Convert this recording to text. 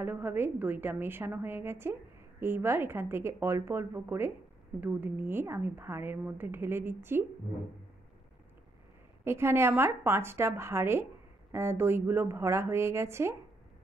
ভালোভাবে দইটা মেশানো হয়ে গেছে। এইবার এখান থেকে অল্প অল্প করে দুধ নিয়ে আমি ভাঁড়ের মধ্যে ঢেলে দিচ্ছি। এখানে আমার 5টা ভাঁড়ে দইগুলো ভরা হয়ে গেছে।